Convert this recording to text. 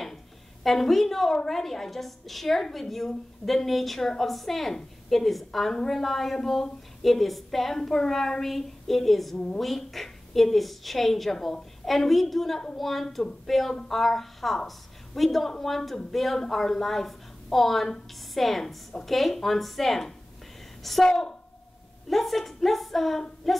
And we know already, I just shared with you the nature of sand. It is unreliable, it is temporary, it is weak, it is changeable. And we do not want to build our house. We don't want to build our life on sands, okay? On sand. So let's